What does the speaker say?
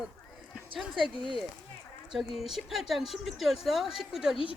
창세기 저기 18장 16절서 19절.